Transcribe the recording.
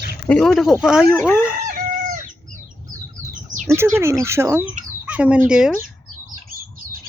Ay, oh, dako kaayo oh. Unsa gani na siya oy? Charmander?